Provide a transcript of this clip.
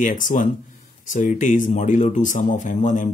X1. So it is modulo 2 sum of M1, M2.